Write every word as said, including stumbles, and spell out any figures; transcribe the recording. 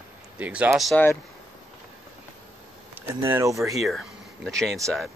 The exhaust side, and then over here, the chain side.